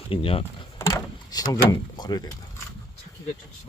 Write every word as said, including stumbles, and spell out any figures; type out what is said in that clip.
있냐? 시동 좀 걸어야 되겠다. 찾기가 좀.